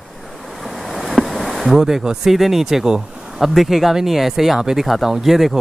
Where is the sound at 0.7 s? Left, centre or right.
Centre.